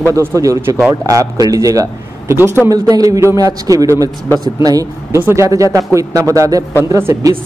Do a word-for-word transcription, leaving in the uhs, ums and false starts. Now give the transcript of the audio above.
बार दोस्तों जरूर चेकआउट आप कर लीजिएगा। तो दोस्तों मिलते हैं अगले वीडियो में। आज के वीडियो में बस इतना ही। दोस्तों जाते जाते आपको इतना बता दें, पंद्रह से बीस।